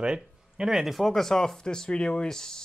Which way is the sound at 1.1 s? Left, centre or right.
Centre.